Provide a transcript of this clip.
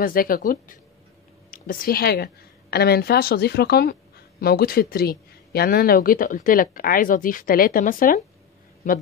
إزاي ككود. بس في حاجة، أنا ما ينفعش أضيف رقم موجود في ال tree. يعني أنا لو جيت قلت لك عايزه أضيف 3 مثلا، ما.